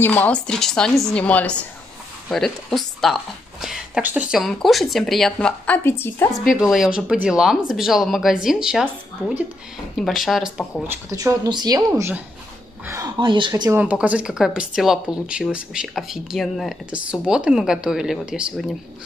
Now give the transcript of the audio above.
Занималась, 3 часа не занимались. Говорит, устала. Так что все, мы кушать, всем приятного аппетита. Сбегала я уже по делам, забежала в магазин. Сейчас будет небольшая распаковочка. Ты что, одну съела уже? А, я же хотела вам показать, какая пастила получилась. Вообще офигенная. Это с субботы мы готовили. Вот я сегодня.